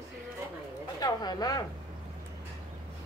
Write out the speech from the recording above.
เขาเจ้าให้มา